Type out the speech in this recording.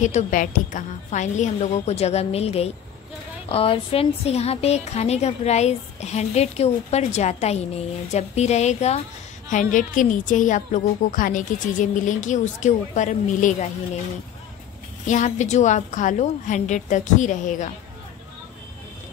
तो बैठे कहाँ। फाइनली हम लोगों को जगह मिल गई। और फ्रेंड्स यहाँ पे खाने का प्राइस 100 के ऊपर जाता ही नहीं है, जब भी रहेगा 100 के नीचे ही आप लोगों को खाने की चीज़ें मिलेंगी, उसके ऊपर मिलेगा ही नहीं। यहाँ पे जो आप खा लो 100 तक ही रहेगा।